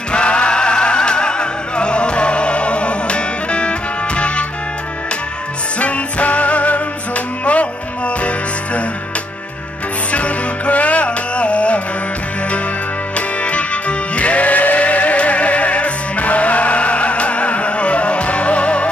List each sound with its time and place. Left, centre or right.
0.1 s music: left
5.8 s music: left
10.1 s music: left
13.1 s music: left